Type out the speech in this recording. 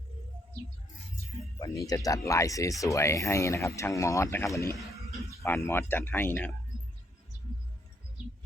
วันนี้จะจัดลายสวยๆให้นะครับ ช่างมอสนะครับ วันนี้ ควานมอสจัดให้นะครับ